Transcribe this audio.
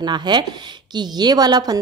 है कि ये वाला फंदा।